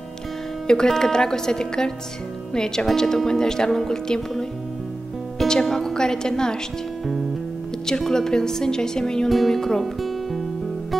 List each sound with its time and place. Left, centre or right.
0.7 s speech: centre
5.5 s speech: centre
8.0 s speech: centre
9.3 s music: centre